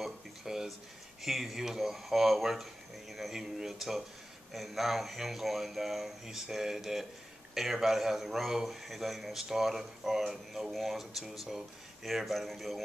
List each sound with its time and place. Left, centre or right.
0.0 s a man's voice: centre